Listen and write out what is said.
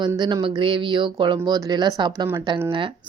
வந்து நம்ம கிரேவியோ குழம்போ அதுலெல்லாம் சாப்பிட மாட்டாங்க.